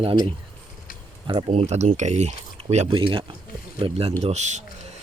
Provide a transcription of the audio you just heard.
Namin para pumunta dun kay Kuya Boy nga, Reblandos.